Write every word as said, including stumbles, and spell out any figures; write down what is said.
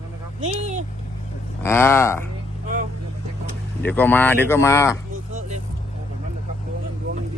นี่ อ่า เดี๋ยวก็มา เดี๋ยวก็มา มือเคอะเลย